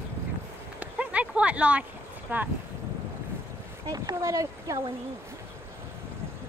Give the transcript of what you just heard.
I think they quite like it, but make sure they don't go in here.